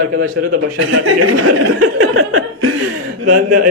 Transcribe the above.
Arkadaşlara da başarılar diliyorum. Ben de.